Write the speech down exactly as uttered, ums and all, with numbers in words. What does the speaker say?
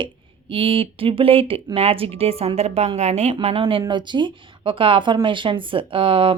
ఈ triple eight magic day సందర్భంగానే మనం నిన్నొచ్చి ఒక అఫర్మేషన్స్.